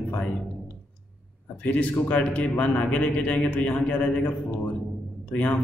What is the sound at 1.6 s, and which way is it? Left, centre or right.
A man's voice, left.